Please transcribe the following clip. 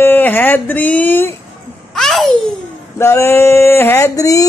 Hydari, नारे हैदरी।